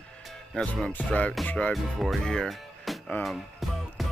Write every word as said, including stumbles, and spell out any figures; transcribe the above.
That's what I'm stri- striving for here. Um,